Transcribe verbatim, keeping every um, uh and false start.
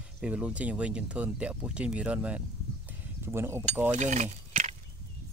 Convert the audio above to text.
ពេលវាលូនចេញវិញយើងធ្វើអន្ទាក់ពស់ចេញពីរន្ធបាទជាមួយនឹងឧបករណ៍យើងនេះ។